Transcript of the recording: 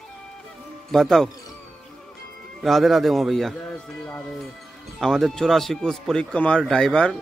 বাতাও। রাধে রাধে উমা ভাইয়া। আমাদের 84 coach পরিক্রমার driver.